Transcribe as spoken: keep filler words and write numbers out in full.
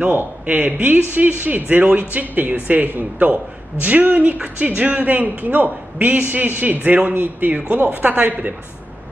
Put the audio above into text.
の、えー、ビーシーシーゼロいちっていう製品とじゅうに口充電器のビーシーシーゼロにっていうこのにタイプ出ます。